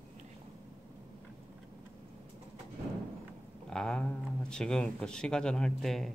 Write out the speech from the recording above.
아, 지금 그 시가전 할 때.